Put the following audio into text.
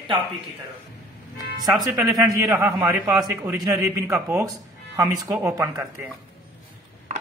Topic की तरफ। सबसे पहले फ्रेंड्स ये रहा हमारे पास एक ओरिजिनल रिबन का बॉक्स, हम इसको ओपन करते हैं।